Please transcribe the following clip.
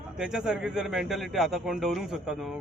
तेच्या सारकी जर मेंटेलिटी आतां कोण दवरूंक सोदता न्हू.